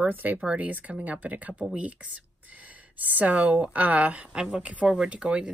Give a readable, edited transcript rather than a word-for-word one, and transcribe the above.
Birthday party is coming up in a couple weeks. So I'm looking forward to going to